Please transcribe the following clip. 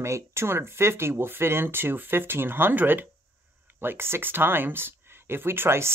250 will fit into 1,500, like 6 times. If we try